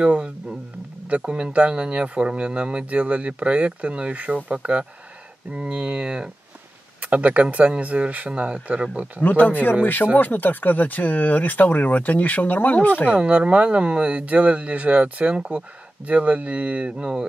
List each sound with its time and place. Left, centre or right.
0.0 s speech: right
9.2 s speech: left
13.2 s speech: right